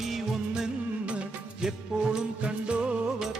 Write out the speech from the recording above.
ഒന്നെന്ന് എപ്പോഴും കണ്ടോവർ.